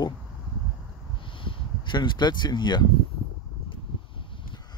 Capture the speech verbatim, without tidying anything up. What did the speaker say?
Schönes Plätzchen hier.